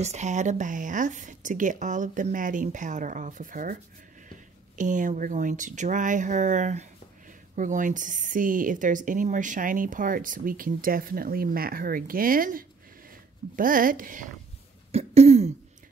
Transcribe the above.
Just had a bath to get all of the matting powder off of her. And we're going to dry her. We're going to see if there's any more shiny parts. We can definitely mat her again. But